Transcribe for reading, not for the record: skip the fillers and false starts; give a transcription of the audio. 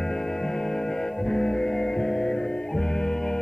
(no speech)